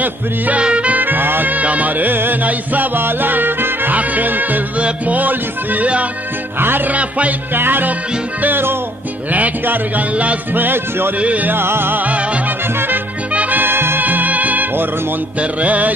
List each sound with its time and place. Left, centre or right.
0.6 s music: right
3.9 s music: right
4.8 s a man's voice: right
7.5 s music: right
9.3 s a man's voice: right
11.1 s music: right
11.5 s music: right
12.0 s music: right
12.7 s music: right
13.3 s music: right
13.6 s music: right
14.0 s music: right
15.3 s music: right